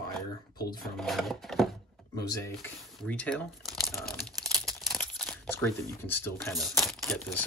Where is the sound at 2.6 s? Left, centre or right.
Centre.